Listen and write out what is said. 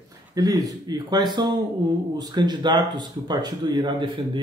Elísio, e quais são os candidatos que o partido irá defender?